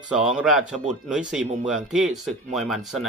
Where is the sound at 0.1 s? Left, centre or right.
Centre.